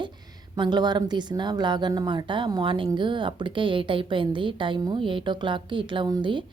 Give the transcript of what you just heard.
మంగళవారం తీసిన వ్లాగ్ అన్నమాట. మార్నింగ్ అప్పటికే 8 అయిపోయింది టైము. 8 o'clockకి ఇట్లా ఉంది.